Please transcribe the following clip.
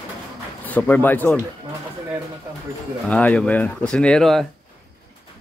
Supervisor. Mga kusinero ng Campers Ground. Ah, yun ba yun? Kusinero ah.